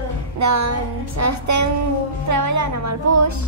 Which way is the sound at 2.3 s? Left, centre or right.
Right.